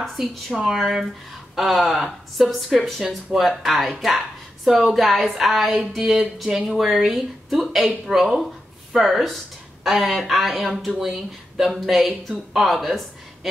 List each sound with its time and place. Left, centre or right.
0.0 s speech: centre